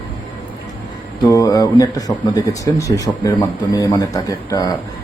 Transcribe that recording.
তো উনি একটা স্বপ্ন দেখেছিলেন, সেই স্বপ্নের মাধ্যমে মানে তাকে একটা